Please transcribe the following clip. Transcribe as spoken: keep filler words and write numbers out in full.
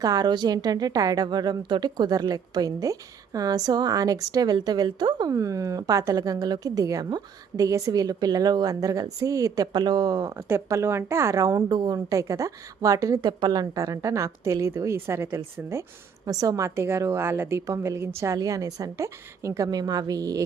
ఇంకా ఆ రోజు ఏంటంటే టైర్డ్ అవ్వడంతో కుదరలేకపోయింది. సో ఆ నెక్స్ట్ డే వెళ్తూ వెళ్తూ పాతాళ గంగలోకి దిగాము. దిగేసి వీళ్ళు పిల్లలు అందరు కలిసి తెప్పలో, తెప్పలు అంటే ఆ రౌండ్ ఉంటాయి కదా, వాటిని తెప్పలు అంటారంట, నాకు తెలీదు, ఈసారే తెలిసిందే. సో మా అత్తయ్య గారు వాళ్ళ దీపం వెలిగించాలి అనేసి అంటే ఇంకా మేము అవి.